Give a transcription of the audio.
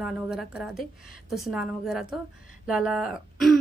वगैरह करा दे। तो स्नान वगैरह तो लाला।